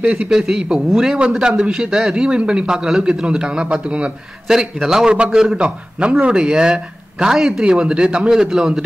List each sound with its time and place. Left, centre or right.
0.0 s a man's voice: centre
5.6 s a man's voice: centre